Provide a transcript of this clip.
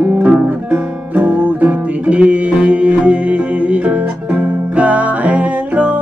閉じて帰ろ。